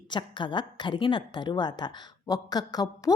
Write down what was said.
చక్కగా కరిగిన తరువాత 1 కప్పు.